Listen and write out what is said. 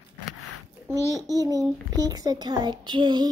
Me eating pizza touch.